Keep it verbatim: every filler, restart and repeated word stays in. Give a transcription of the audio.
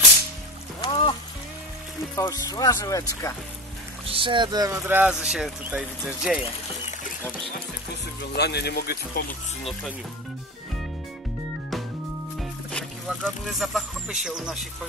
O! I poszła żyłeczka. Przyszedłem, od razu się tutaj widzę, dzieje. Dobrze. Właśnie, wiązanie, nie mogę ci pomóc przy noszeniu. Taki łagodny zapach kupy się unosi w